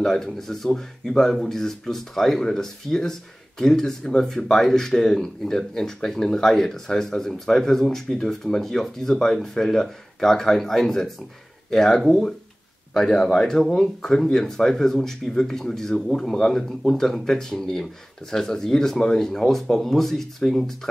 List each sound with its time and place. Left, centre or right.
0.0 s speech: centre